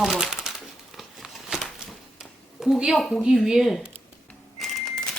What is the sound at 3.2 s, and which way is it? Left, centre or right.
Speech, centre.